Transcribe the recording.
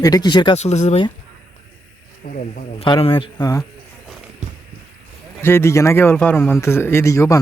এটা কিসের কাজ চলতেছে ভাইয়া? ফার্মের। হ্যাঁ, সেদিকে না কেবল ফার্ম বানতেছে, এদিকেও।